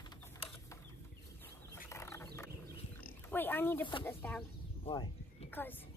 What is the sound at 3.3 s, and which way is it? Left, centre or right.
Speech, centre.